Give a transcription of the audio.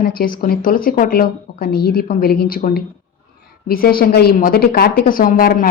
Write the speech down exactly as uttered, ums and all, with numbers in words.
చేసుకుని తులసి కోటలో ఒక నెయ్యి దీపం వెలిగించుకోండి. విశేషంగా ఈ మొదటి కార్తీక సోమవారం.